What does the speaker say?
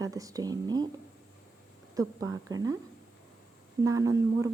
ಆದಷ್ಟು ಎಣ್ಣೆ, ತುಪ್ಪ ಹಾಕೋಣ. ನಾನೊಂದು 3.